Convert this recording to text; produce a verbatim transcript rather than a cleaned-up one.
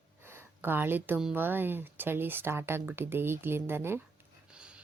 ಗಾಳಿ ತುಂಬ ಚಳಿ ಸ್ಟಾರ್ಟ್ ಆಗಿಬಿಟ್ಟಿದೆ ಈಗಲಿಂದನೇ.